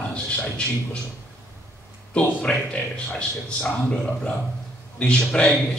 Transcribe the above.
Anzi, sai, cinque sono. Tu, prete, stai scherzando, era bravo. Dice, preghi?